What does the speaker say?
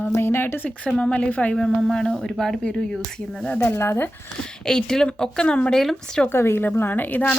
മെയിനായിട്ട് 6 mm അല്ലെങ്കിൽ 5 mm ആണ് ഒരുപാട് പേര് യൂസ് ചെയ്യുന്നത്. അതല്ലാതെ 8ലും ഒക്കെ നമ്മുടെയിലും സ്റ്റോക്ക് അവൈലബിൾ ആണ്. ഇതാണ്.